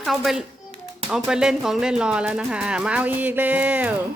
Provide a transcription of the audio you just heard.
เขาไป เอาไปเล่นของเล่นรอแล้วนะคะ มาเอาอีกเร็ว